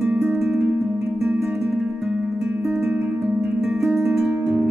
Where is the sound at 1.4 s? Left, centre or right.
Centre.